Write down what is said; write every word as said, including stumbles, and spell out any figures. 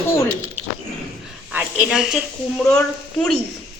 ফুল, আর এটা হচ্ছে কুমড়োর কুঁড়ি।